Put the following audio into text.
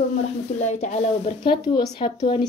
Waraxmatullaahi tacaala wabarakaatu, asxaabta waan.